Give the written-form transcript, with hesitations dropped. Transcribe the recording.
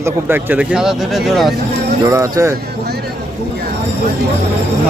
তো খুব ডাকছে দেখি। সাদা দুটো জোড়া আছে। জোড়া আছে।